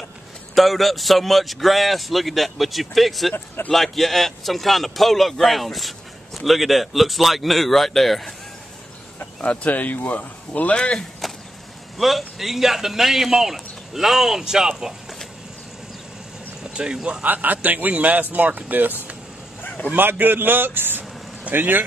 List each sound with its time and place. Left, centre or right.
0.6 s a man's voice: centre
9.4 s speech: left
10.8 s speech: centre
12.0 s speech: centre
16.7 s speech: centre
17.2 s a man's voice: right